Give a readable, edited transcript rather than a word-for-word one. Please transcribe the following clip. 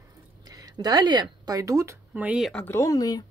Далее пойдут мои огромные